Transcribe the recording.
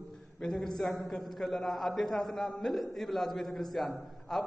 ቤተ ክርስቲያን ክንከፍት ከለና ኣዴታትና ምልእ ይብላ ቤተ ክርስቲያን። ኣብ።